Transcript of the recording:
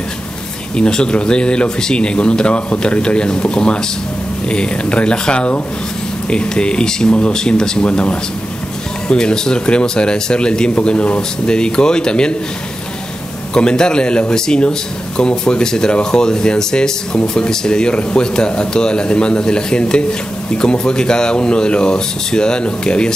Y nosotros desde la oficina y con un trabajo territorial un poco más relajado, hicimos 250 más. Muy bien, nosotros queremos agradecerle el tiempo que nos dedicó y también comentarle a los vecinos cómo fue que se trabajó desde ANSES, cómo fue que se le dio respuesta a todas las demandas de la gente y cómo fue que cada uno de los ciudadanos que había